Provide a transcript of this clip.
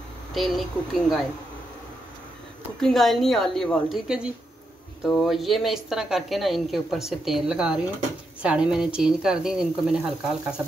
तेल नहीं, cooking oil, cooking oil नहीं, ऑलिव ऑयल, ठीक है जी। तो ये मैं इस तरह करके ना इनके ऊपर से तेल लगा रही हूँ। साड़े मैंने चेंज कर दी, इनको मैंने हल्का हल्का सा।